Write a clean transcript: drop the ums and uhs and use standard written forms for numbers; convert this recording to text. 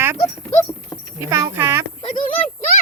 บ พี่เปาครับ ไปดูนู่นนู่น